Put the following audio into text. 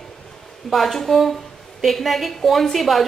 बाजू को देखना है कि कौन सी बाजू।